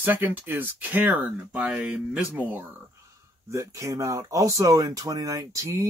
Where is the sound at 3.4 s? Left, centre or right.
Right.